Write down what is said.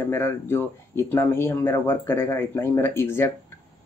मेरा जो इतना में ही हम मेरा वर्क करेगा, इतना ही मेरा एग्जैक्ट।